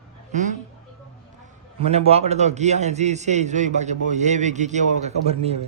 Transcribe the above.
મને બહુ આપણે તો ઘી અહીંયા જી છે એ જોયું, બાકી બહુ હેવી ઘી કેવો કે ખબર નહીં હવે.